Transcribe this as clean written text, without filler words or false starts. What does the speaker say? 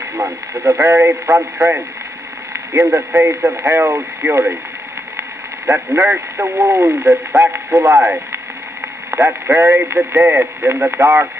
To the very front trench in the face of hell's fury, that nursed the wounded back to life, that buried the dead in the dark.